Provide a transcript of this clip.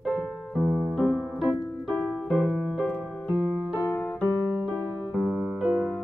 (no speech)